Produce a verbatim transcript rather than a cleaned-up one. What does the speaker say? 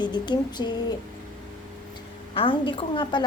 D Kimchi. Ah, hindi ko nga pala.